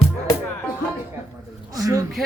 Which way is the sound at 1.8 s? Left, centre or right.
Right.